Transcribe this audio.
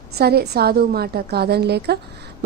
సరే, సాధువు మాట కాదనలేక.